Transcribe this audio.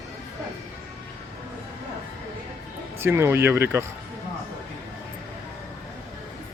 Ціни у євриках.